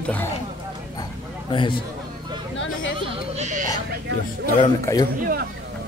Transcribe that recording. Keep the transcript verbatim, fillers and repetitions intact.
No es eso. No, no es eso. Dios, a ver dónde cayó.